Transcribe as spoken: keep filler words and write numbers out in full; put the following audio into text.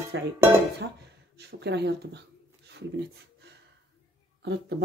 تاعي لويتها، شوفوا كي راهي رطبه، شوفوا البنات رطبه.